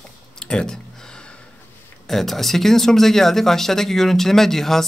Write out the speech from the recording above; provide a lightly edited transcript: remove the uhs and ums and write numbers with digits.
Evet. Evet, 8. sorumuza geldik. Aşağıdaki görüntüleme cihaz.